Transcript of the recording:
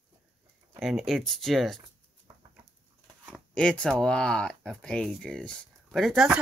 And it's a lot of pages. But it does